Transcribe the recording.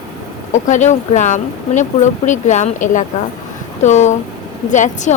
ওখানেও গ্রাম, মানে পুরোপুরি গ্রাম এলাকা। তো যাচ্ছি।